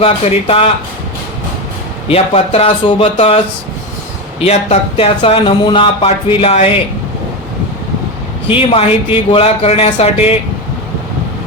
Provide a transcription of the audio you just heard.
करिता या पत्रासोबतच या तक्त्याचा नमुना पाठविला आहे. ही माहिती गोळा करण्यासाठी.